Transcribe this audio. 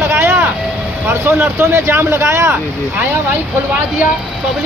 लगाया, परसों नरसों में जाम लगाया, आया भाई खुलवा दिया। पब्लिक।